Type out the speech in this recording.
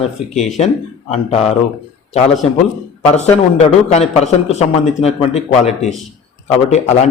Personification అంటారు. చాలా simple. Person ఉండడు, కానీ పర్సన్కు సంబంధించినటువంటి క్వాలిటీస్ కాబట్టి అలాంటి.